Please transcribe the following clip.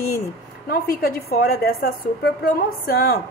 Não fica de fora dessa super promoção.